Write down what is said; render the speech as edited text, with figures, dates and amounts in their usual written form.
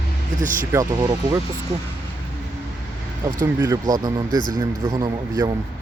2005 року випуску. Автомобіль обладнано дизельним двигуном об'ємом.